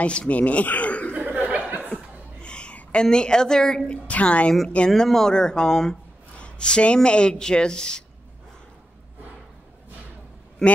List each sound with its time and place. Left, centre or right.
0.0 s speech: left
1.1 s chuckle: right
2.4 s a woman's voice: left
4.1 s a woman's voice: left
4.7 s speech: centre
10.6 s a man's voice: centre